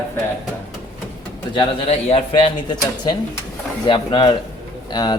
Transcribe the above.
ফ্রায়ারটা। তো যারা যারা এয়ার ফ্রায়ার নিতে চাচ্ছেন যে আপনার।